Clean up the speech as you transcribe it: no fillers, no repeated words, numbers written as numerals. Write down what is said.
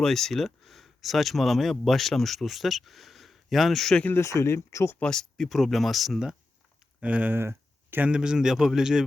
Dolayısıyla saçmalamaya başlamış dostlar. Yani şu şekilde söyleyeyim. Çok basit bir problem aslında. Kendimizin de yapabileceği.